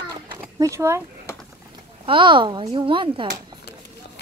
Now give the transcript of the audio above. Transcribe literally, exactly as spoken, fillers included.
Which one? Oh, you want that?